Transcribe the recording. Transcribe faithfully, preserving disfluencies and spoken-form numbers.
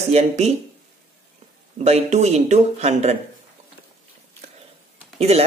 N P by two into hundred. இதில்.